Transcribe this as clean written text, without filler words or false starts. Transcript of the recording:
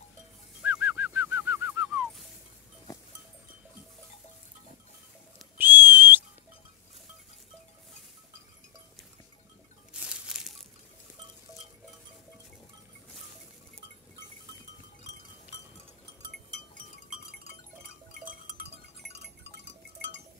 (no speech)